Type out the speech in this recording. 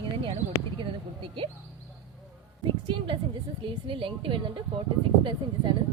തന്നെയാണ് കൊടുത്തിരിക്കുന്നത് കുർത്തിക്ക്. 16+ inches സ്ലീവ്സിന് length വരുന്നുണ്ട്. 46+ ഇഞ്ചസ് ആണ്.